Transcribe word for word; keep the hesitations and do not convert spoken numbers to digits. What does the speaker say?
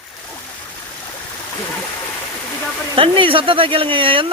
தண்ணி சத்தத்தை கேளுங்க. எந்த.